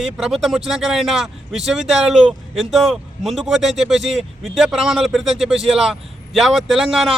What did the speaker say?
ఈ ప్రభుత్వం వచ్చినాకనైనా విశ్వవిద్యాలయాలు ఎంతో ముందుకు పోతాయని చెప్పేసి, విద్యా ప్రమాణాలు పెరుగుతాయని చెప్పేసి ఇలా యావత్ తెలంగాణ.